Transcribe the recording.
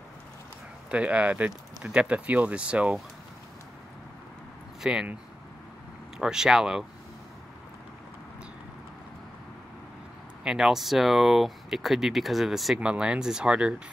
The depth of field is so thin or shallow. And also, it could be because of the Sigma lens. It's harder.